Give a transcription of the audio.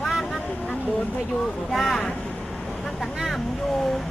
ว่านมันอัน โดนพายุ จ้า มันก็งามอยู่